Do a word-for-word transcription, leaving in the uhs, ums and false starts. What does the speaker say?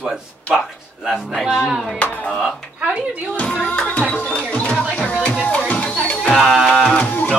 Was packed last night. Wow, yeah. Uh, How do you deal with surge protection here? Do you have like a really good surge protector? Uh, no.